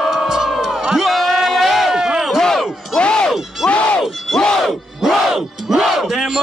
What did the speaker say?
Uou! Uou! Uou! Uou! Uou! Uou!